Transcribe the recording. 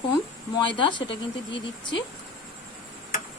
ময়দা সেটা কিন্তু দিয়ে দিচ্ছি।